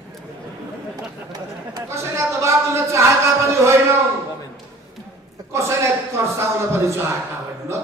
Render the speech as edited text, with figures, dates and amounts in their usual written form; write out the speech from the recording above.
कसैलाई दबाब दिन चाहेका पनि होइनौँ, कसैलाई तर्साउन पनि चाहेका होइनौँ।